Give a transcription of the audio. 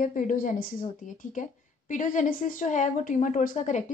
Paedogenesis होती है, ठीक है। पीडोजेनेसिस जो है वो ट्रीमाटोड्स का करेक्टर।